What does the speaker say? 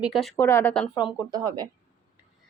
বিকাশ করে order confirm করতে হবে।